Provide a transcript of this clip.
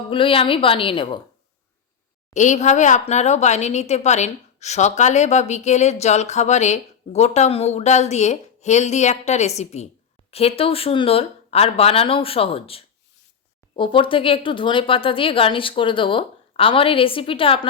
সবগুলোই আমি বানিয়ে নেব। এইভাবে আপনারাও বানিয়ে নিতে পারেন সকালে বা বিকেলের জলখাবারে গোটা মুগ ডাল দিয়ে হেলদি একটা রেসিপি। খেতেও সুন্দর আর বানানোও সহজ। ওপর থেকে একটু ধনে পাতা দিয়ে গার্নিশ করে দেবো। আমার এই রেসিপিটা আপনার।